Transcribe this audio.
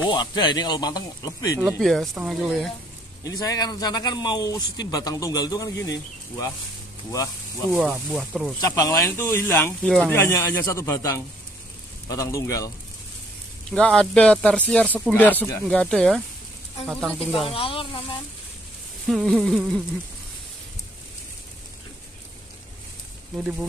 Oh ada, ini kalau matang lebih ini. Lebih ya, setengah kilo ya. Ini saya kan rencana kan mau sistem batang tunggal itu kan gini, buah, buah, buah, buah, buah terus. Cabang lain itu hilang. Jadi ya. Hanya satu batang, batang tunggal. Nggak ada tersier, sekunder, nggak ada ya. Batang tunggal. Ini di